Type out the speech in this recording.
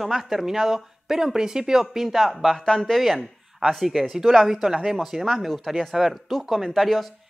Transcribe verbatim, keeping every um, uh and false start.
Más terminado, pero en principio pinta bastante bien. Así que si tú lo has visto en las demos y demás, me gustaría saber tus comentarios.